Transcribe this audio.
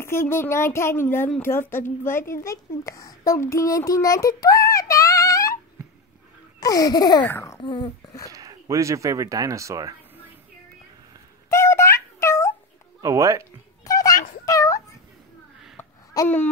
6, 7, 8, 9, 10, 11, 12, 13, 14, 16, 17, 18, 19, 20. What is your favorite dinosaur? Pterodactyl. A what? Pterodactyl. And